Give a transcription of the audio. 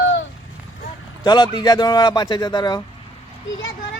ચલો, ત્રીજા ધોરણ વાળા પાછળ જતા રહો. ત્રીજા ધોરણ.